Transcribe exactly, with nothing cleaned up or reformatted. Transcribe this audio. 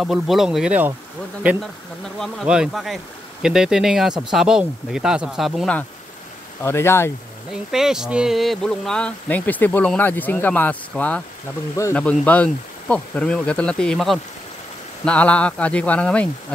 Bulbulong dagiti oh. Ken Ken daytoy ni nga sabsabong, dagita sabsabong na. Oh, dayay. Naingpes di bulong na. Naingpes ti bulong na di singkamas kwa. Nabengbeng. Nabengbeng. Po, pero may magatal na ti imakon. Naalaak aja kwa na ngamin.